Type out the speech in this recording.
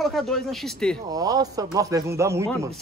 Colocar dois na XT. Nossa, nossa, deve mudar muito, mano.